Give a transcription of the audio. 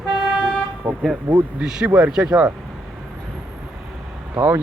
Bak bu dişi, bu erkek ha. Tamam.